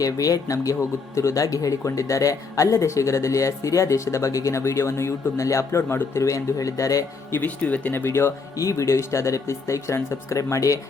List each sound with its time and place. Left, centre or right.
0.0 s speech: left
7.3 s speech: left
8.5 s speech: left